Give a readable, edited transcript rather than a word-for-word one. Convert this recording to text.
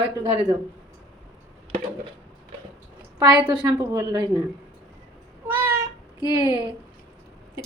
একটু ঘাড়ে দাও। পায়ে তো শ্যাম্পু বললোই না। কে?